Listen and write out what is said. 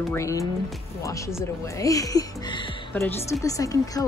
Rain washes it away. But I just did the second coat.